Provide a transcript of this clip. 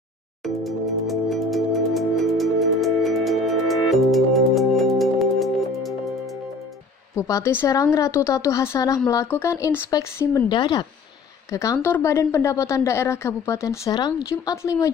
Bupati Serang Ratu Tatu Chasanah melakukan inspeksi mendadak ke kantor Badan Pendapatan Daerah Kabupaten Serang Jumat 5